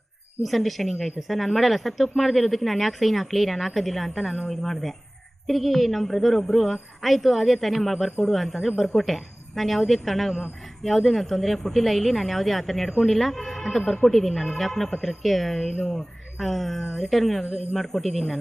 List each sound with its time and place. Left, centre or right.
0.4 s speech: centre
17.4 s speech: right
17.7 s speech: centre